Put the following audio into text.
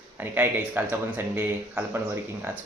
आणि काय काहीच, कालचा पण संडे, काल पण वर्किंग, आज.